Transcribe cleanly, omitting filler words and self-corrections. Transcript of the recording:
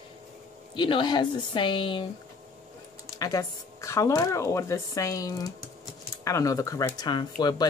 You know, it has the same, I guess, color or the same, I don't know the correct term for it, but